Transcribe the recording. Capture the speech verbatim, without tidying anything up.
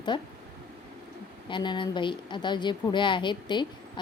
तर या नणंदबाई आता जे पुढे आहेत ते.